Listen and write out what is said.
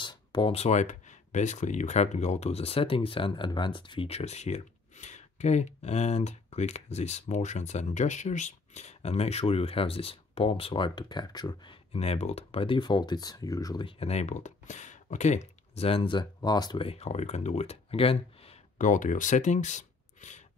Palm swipe, basically you have to go to the settings and advanced features here. Okay, and click these motions and gestures and make sure you have this palm swipe to capture enabled. By default, it's usually enabled. Okay, then the last way how you can do it. Again, go to your settings.